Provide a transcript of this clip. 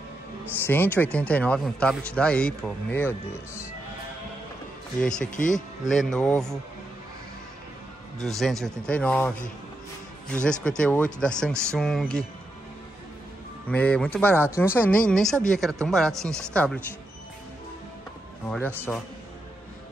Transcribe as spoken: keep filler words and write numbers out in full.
cento e oitenta e nove um tablet da Apple, meu Deus. E esse aqui, Lenovo, duzentos e oitenta e nove, duzentos e cinquenta e oito da Samsung. Meio, muito barato. Não sei, nem, nem sabia que era tão barato assim esses tablets. Olha só.